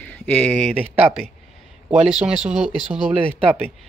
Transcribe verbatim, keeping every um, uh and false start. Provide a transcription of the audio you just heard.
eh, destape. ¿Cuáles son esos, esos dobles destapes?